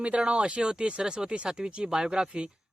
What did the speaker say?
मित्रांनो, अशी होती सरस्वती सातवीची बायोग्राफी.